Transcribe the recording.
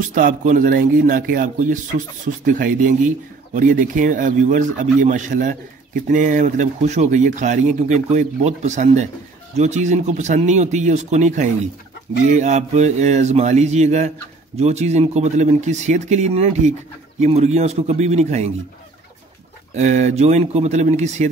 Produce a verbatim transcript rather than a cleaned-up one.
आपको नज़र आएंगी, ना कि आपको ये सुस्त सुस्त दिखाई देंगी। और ये देखें व्यूवर्स, अब ये माशाल्लाह कितने मतलब खुश हो गई ये खा रही हैं, क्योंकि इनको एक बहुत पसंद है। जो चीज़ इनको पसंद नहीं होती ये उसको नहीं खाएंगी। ये आप आजमा लीजिएगा, जो चीज़ इनको मतलब इनकी सेहत के लिए नहीं ना ठीक, ये मुर्गियाँ उसको कभी भी नहीं खाएंगी। जो इनको मतलब इनकी सेहत।